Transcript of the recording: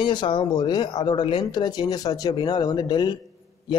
Changes ஆகும்போது அதோட லென்த்தில் சேஞ்சஸ் ஆச்சு அப்படின்னா அதை வந்து டெல்.